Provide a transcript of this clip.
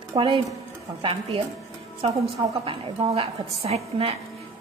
Qua đêm khoảng 8 tiếng. Sau hôm sau các bạn lại vo gạo thật sạch lại.